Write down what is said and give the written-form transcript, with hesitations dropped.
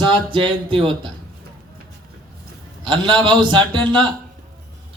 साथ जयंती होता. अण्णाभाऊ साठेंना.